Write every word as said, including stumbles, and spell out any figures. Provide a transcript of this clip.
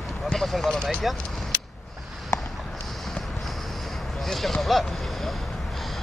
Vas a pasar el balón a ella. Tienes que redoblar.